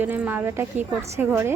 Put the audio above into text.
মা বেটা কি করছে ঘরে।